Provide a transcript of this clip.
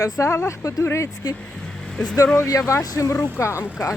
Казала по-турецьки, здоров'я вашим рукам, каже.